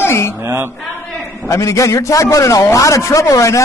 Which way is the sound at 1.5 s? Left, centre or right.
Left.